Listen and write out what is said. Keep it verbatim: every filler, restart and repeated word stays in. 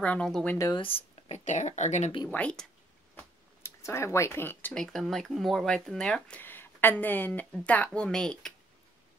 Around all the windows right there are gonna be white. So I have white paint to make them like more white than they are. And then that will make